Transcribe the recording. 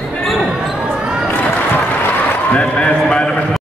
That pass by number